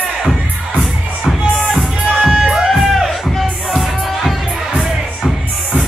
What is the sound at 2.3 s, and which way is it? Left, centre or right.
Music, centre.